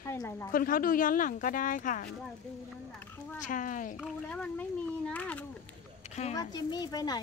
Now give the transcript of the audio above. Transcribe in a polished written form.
ให้หลายๆ คนเขาดูย้อนหลังก็ได้ค่ะ ได้ดูย้อนหลังเพราะว่า ใช่ ดูแล้วมันไม่มีนะลูก ค่ะ ว่าจิมมี่ไปไหน